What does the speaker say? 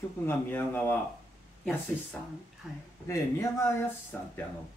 曲が宮川靖さん。はい。で、宮川靖さんって